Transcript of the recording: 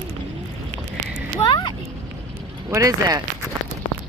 What? What is that?